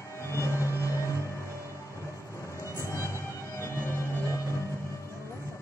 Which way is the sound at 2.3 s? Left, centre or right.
Left.